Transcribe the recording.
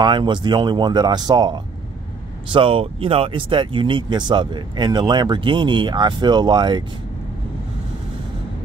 Mine was the only one that I saw. So, you know, it's that uniqueness of it. And the Lamborghini, I feel like,